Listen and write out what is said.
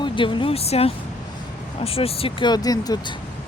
Дивлюся, а щось тільки один тут.